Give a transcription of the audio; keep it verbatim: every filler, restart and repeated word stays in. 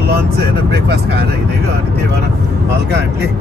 Lunch चाहिँ होइन, breakfast खाएर हिँडेको, अनि त्यही भएर हल्का हामीले।